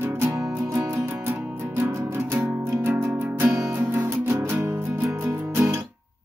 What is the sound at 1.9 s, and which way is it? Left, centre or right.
Music, right.